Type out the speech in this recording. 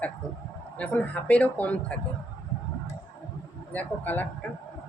থাকতো, এখন হাফেরও কম থাকে। দেখো কালারটা।